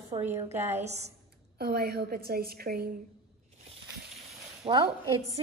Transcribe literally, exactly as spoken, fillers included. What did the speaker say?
For you guys. Oh, I hope it's ice cream. Well, it's